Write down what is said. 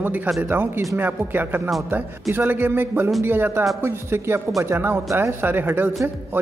दिखा देता हूँ कि इसमें आपको क्या करना होता है। इस वाले गेम में एक बलून दिया जाता है आपको, जिससे कि आपको बचाना होता है सारे हडल से। और